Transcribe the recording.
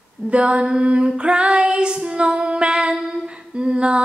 Don't cry snowman.